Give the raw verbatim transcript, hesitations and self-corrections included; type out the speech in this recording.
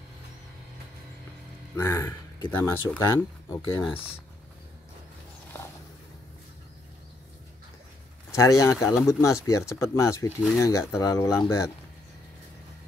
Nah, kita masukkan. Oke Mas. Cari yang agak lembut Mas, biar cepet Mas, videonya nggak terlalu lambat.